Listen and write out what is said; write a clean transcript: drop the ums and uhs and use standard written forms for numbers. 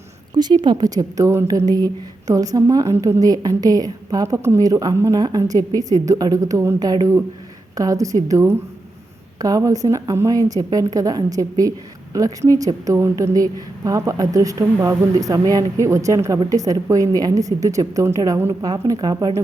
ఖుషి పాప చెప్తూ ఉంటుంది. తులసమ్మ అంటుంది, అంటే పాపకు మీరు అమ్మనా అని చెప్పి సిద్ధు అడుగుతూ ఉంటాడు. కాదు సిద్ధు, కావాల్సిన అమ్మాయి అని చెప్పాను కదా అని చెప్పి లక్ష్మి చెప్తూ ఉంటుంది. పాప అదృష్టం బాగుంది, సమయానికి వచ్చాను కాబట్టి సరిపోయింది అని సిద్ధు చెప్తూ ఉంటాడు. అవును, పాపని కాపాడడం.